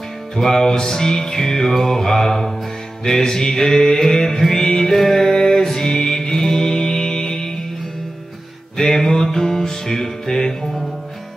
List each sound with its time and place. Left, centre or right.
0.4 s music: centre
1.7 s mantra: centre
2.0 s music: centre
8.7 s music: centre